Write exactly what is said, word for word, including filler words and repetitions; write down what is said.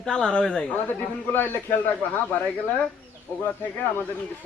তালারা হয়ে যায়। আমাদের ডিফেন্স গুলো এলে খেয়াল রাখবা, হ্যাঁ, বাড়াই গেলে ওগুলা থেকে আমাদের।